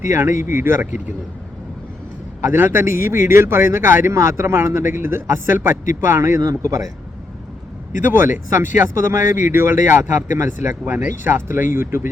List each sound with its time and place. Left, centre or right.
0.1 s a man's voice: right
2.4 s a man's voice: right
6.4 s a man's voice: right
8.0 s a man's voice: right
10.8 s speech: right
11.2 s a man's voice: right